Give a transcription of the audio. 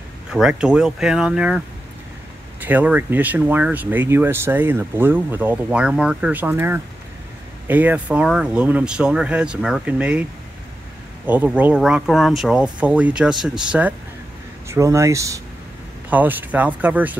Correct oil pan on there. Taylor ignition wires made in USA in the blue with all the wire markers on there. AFR aluminum cylinder heads, American made. All the roller rocker arms are all fully adjusted and set. It's real nice polished valve covers.